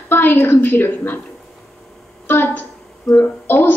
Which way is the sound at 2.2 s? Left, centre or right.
Left.